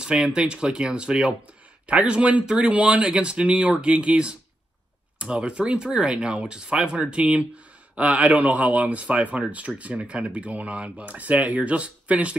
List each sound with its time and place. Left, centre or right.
0.0 s speech: right